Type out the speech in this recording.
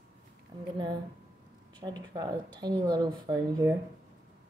I'm gonna try to draw a tiny little fern here.